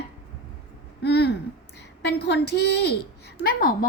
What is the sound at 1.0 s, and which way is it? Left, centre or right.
A woman's voice, left.